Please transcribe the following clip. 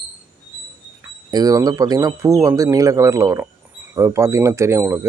இது வந்து பார்த்திங்கன்னா பூ வந்து நீல கலரில் வரும். அது பார்த்திங்கன்னா தெரியும் உங்களுக்கு.